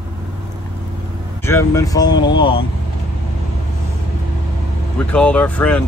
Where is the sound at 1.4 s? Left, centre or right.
Centre.